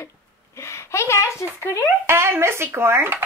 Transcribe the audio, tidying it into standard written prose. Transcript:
Hey guys, just Corn here. And Missy Corn.